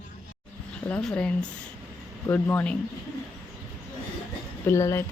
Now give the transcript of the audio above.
Hello friends, good morning. పిల్లలైతే.